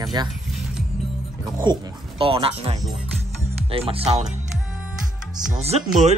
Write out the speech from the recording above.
Em nhá. Nó khủng, to nặng này luôn. Đây mặt sau này, nó rất mới.